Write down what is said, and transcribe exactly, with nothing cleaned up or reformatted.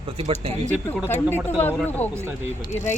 ಪ್ರತಿಭಟನೆಗೆ. ಬಿಜೆಪಿ ಕೂಡ ದೊಡ್ಡ ಮಟ್ಟದಲ್ಲಿ ಹೋರಾಟ ರೂಪಿಸ್ತಾ ಇದೆ ಈ ಬಗ್ಗೆ. ಈ.